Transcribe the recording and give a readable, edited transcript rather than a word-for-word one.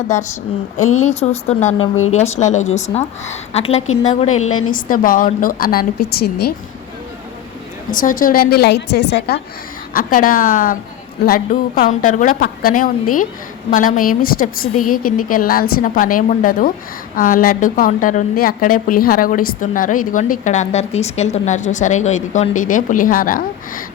దర్శనం వెళ్ళి చూస్తున్నాను నేను వీడియోస్లలో చూసిన, అట్లా కింద కూడా వెళ్ళనిస్తే బాగుండు అని అనిపించింది. సో చూడండి, లైట్స్ వేసాక అక్కడ లడ్డు కౌంటర్ కూడా పక్కనే ఉంది. మనం ఏమి స్టెప్స్ దిగి కిందికి వెళ్ళాల్సిన పని ఏముండదు. లడ్డు కౌంటర్ ఉంది, అక్కడే పులిహోర కూడా ఇస్తున్నారు. ఇదిగోండి ఇక్కడ అందరు తీసుకెళ్తున్నారు చూసారా. ఇదిగోండి ఇదే పులిహోర.